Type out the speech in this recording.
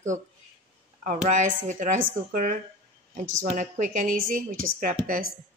Cook our rice with the rice cooker and just want a quick and easy, we just grab this.